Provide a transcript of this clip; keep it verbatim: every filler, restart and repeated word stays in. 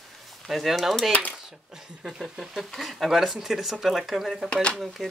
Mas eu não deixo. Agora se interessou pela câmera, é capaz de não querer.